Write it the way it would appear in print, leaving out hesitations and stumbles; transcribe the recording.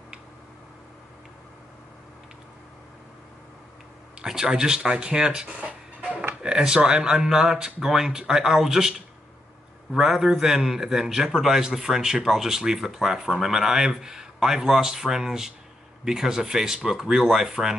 I can't, and so I'm not going to, I'll just, rather than jeopardize the friendship, I'll just leave the platform. I mean, I've lost friends because of Facebook, real life friends.